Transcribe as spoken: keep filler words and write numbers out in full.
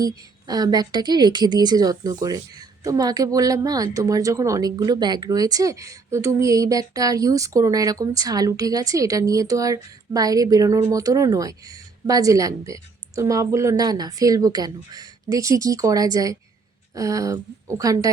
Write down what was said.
ব্যাগটাকে রেখে দিয়েছে যত্ন করে। তো মাকে বললাম, মা, তোমার যখন অনেকগুলো ব্যাগ রয়েছে, তো তুমি এই ব্যাগটা আর ইউজ করো না, এরকম ছাল উঠে গেছে, এটা নিয়ে তো আর বাইরে বেরোনোর মতনও নয়, বাজে লাগবে। তো মা বললো, না না, ফেলবো কেন, দেখি কি করা যায়। ওখানটায়।